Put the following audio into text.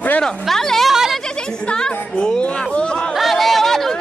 Pena? Valeu, olha onde a gente tá. Boa! Valeu, ano.